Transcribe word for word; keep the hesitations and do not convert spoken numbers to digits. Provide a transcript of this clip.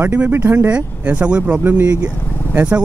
गुवाहाटी में भी ठंड है, ऐसा कोई प्रॉब्लम नहीं है कि ऐसा।